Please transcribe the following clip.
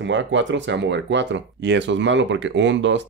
mueva 4, se va a mover 4. Y eso es malo porque 1, 2,